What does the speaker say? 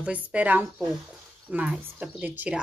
Vou esperar um pouco mais pra poder tirar.